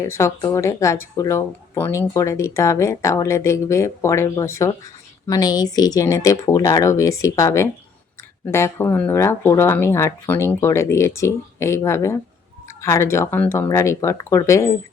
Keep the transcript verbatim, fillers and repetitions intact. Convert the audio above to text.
শক্ত করে গাছগুলো প্রুনিং করে দিতে হবে, তাহলে দেখবে পরের বছর মানে এই সিজনেতে ফুল আরও বেশি পাবে। দেখো বন্ধুরা, পুরো আমি হার্ড প্রুনিং করে দিয়েছি এইভাবে। আর যখন তোমরা রিপোর্ট করবে।